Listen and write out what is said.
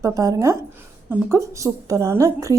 இப்போ பாருங்கள், நமக்கு சூப்பரான.